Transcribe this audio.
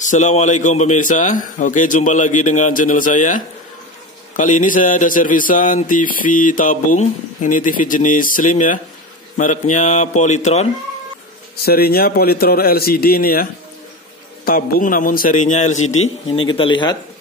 Assalamualaikum pemirsa. Oke, jumpa lagi dengan channel saya. Kali ini saya ada servisan TV tabung. Ini TV jenis slim ya. Mereknya Polytron. Serinya Polytron LCD ini ya. Tabung namun serinya LCD. Ini kita lihat.